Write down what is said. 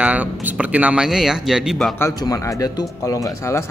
Ya, seperti namanya ya, jadi bakal cuman ada tuh kalau nggak salah.